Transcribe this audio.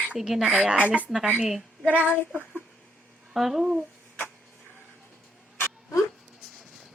Sige na, kaya alis na kami. Grabe to. Aro.